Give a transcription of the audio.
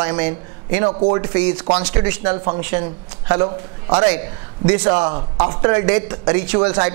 Employment, court fees, constitutional function. Hello, all right. This after death rituals I